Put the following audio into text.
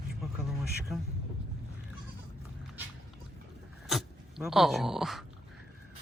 Bakalım aşkım. Babacığım. Oo.